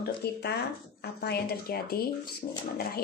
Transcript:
Menurut kita apa yang terjadi? Bismillahirrahmanirrahim.